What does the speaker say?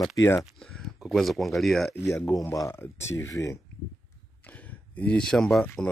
Pia kwa kuweza kuangalia Yagomba TV. Hii shamba.